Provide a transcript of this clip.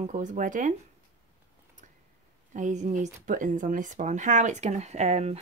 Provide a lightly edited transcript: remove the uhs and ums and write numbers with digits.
Uncle's wedding. I even used buttons on this one. How it's going to